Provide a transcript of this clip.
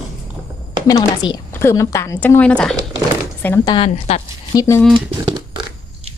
แม่น้องดาสิเพิ่มน้ำตาลจักหน่อยเนาะจ้ะ ใส่น้ำตาลตัดนิดนึง